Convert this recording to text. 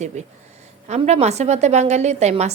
আমরা মাছে ভাতে বাঙালি, তাই মাছ।